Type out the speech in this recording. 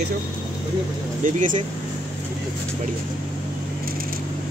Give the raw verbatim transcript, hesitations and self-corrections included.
कैसे हो? बढ़िया बढ़िया। बेबी कैसे? बढ़िया।